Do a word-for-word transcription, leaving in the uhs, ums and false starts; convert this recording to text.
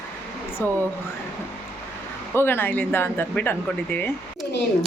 So ಹೋಗೋಣ ಇಲ್ಲಿಂದ ಅಂತ ಅಂದ್ಬಿಟ್ಟು ಅಂದ್ಕೊಂಡಿದ್ದೀವಿ. ನೀನು.